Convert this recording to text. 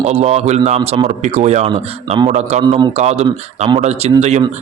അള്ളാഹുവിൽ നാം സമർപ്പിക്കുകയാണ്. നമ്മുടെ കണ്ണും കാതും നമ്മുടെ ചിന്തയും.